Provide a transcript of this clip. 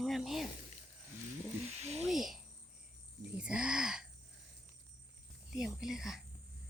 งามแฮง โอ้ย ดีจ้า เลี้ยงไปเลยค่ะ